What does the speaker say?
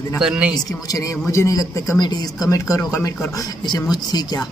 देना। पर नहीं। इसकी मुझे नहीं, मुझे नहीं लगता। कमेंट करो, कमेंट करो। इसे मुझसे क्या।